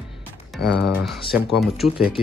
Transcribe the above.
Xem qua một chút về cái.